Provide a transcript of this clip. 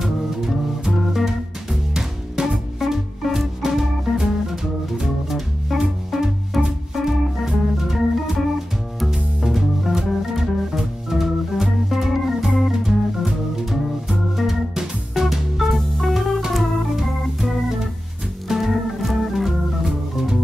(no speech)